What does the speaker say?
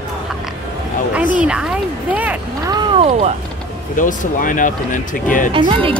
I mean, wow. For those to line up and then to get. And then to